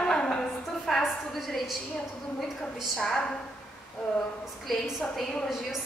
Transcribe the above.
Mas tu faz tudo direitinho, é tudo muito caprichado. Os clientes só têm elogios.